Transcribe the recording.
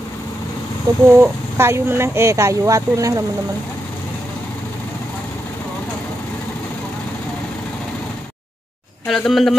Tuku kayu meneh, kayu watu meneh teman-teman. Halo teman-teman.